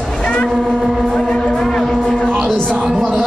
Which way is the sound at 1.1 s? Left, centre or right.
Centre.